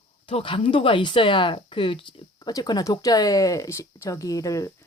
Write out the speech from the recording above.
더 강도가 있어야 그 어쨌거나 독자의 저기를.